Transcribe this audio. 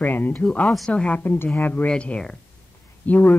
Friend who also happened to have red hair. You were